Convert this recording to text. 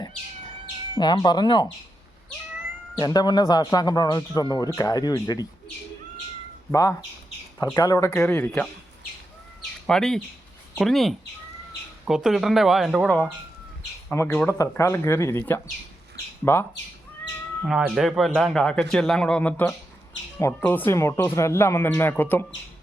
ഞാൻ പറഞ്ഞോ, എന്റെ മുന്നേ സാഷ്ടാംഗം പ്രണമിച്ചിട്ടൊന്നും ഒരു കാര്യവും ഇല്ലടി. ബാ, തൽക്കാലം ഇവിടെ കയറിയിരിക്കാം. വാടി കുറിഞ്ഞി, കൊത്ത് കിട്ടണ്ടേ, വാ എന്റെ കൂടെ വാ. നമുക്കിവിടെ തൽക്കാലം കയറിയിരിക്കാം. ബാ. ആ ഇല്ലേ ഇപ്പോൾ എല്ലാം കാക്കച്ചി എല്ലാം കൂടെ വന്നിട്ട് മൊട്ടൂസിനെല്ലാം വന്ന് നിന്നെ കൊത്തും.